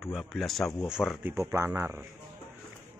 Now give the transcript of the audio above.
12 subwoofer tipe planar.